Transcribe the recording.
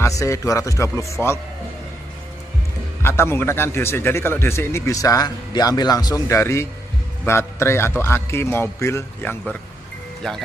AC 220 volt atau menggunakan DC. Jadi kalau DC ini bisa diambil langsung dari baterai atau aki mobil yang akan.